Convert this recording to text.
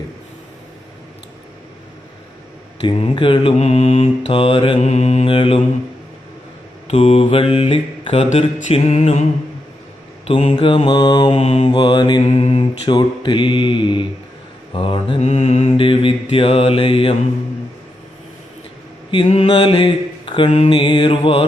തിങ്കളും താരങ്ങളും തൂവള്ളിക്കതിർച്ചിന്നും തുങ്കമാം വാനിൻ ചോട്ടിൽ ആണെന്റെ വിദ്യാലയം. ഇന്നലെ കണ്ണീർ.